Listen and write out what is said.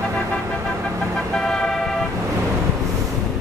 (no speech)